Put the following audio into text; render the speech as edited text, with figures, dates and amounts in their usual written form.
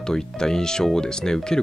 といった印象をですね、受ける。